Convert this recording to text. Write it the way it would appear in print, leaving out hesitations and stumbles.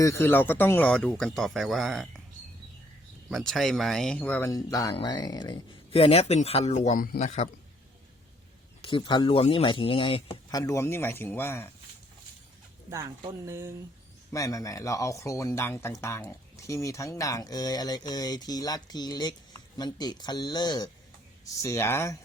คือเราก็ต้องรอดูกันต่อไปว่า มันใช่ไหมว่ามันด่างไหมอะไรคืออันเนี้ยเป็นพันธุ์รวมนะครับ คือพันธุ์รวมนี่หมายถึงยังไง พันธุ์รวมนี่หมายถึงว่า ด่างต้นหนึ่ง ไม่ไม่ไม่เราเอาโคลนดังต่างๆ ที่มีทั้งด่างเอยอะไรเอยทีลักทีเล็ก multicolor เสือ